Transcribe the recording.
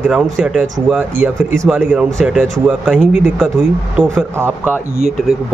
Ground से attach हुआ या फिर इस वाले ग्राउंड से अटैच हुआ, कहीं भी दिक्कत हुई तो फिर आपका ये ट्रिक।